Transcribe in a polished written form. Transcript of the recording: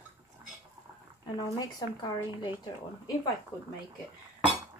And I'll make some curry later on, if I could make it.